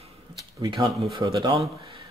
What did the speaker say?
We can't move further down.